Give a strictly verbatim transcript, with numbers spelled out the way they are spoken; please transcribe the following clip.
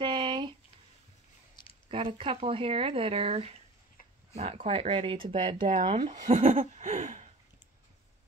Day. Got a couple here that are not quite ready to bed down.